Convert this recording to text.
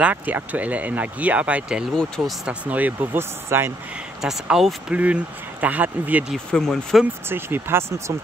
Die aktuelle Energiearbeit, der Lotus, das neue Bewusstsein, das Aufblühen. Da hatten wir die 55, wie passend zum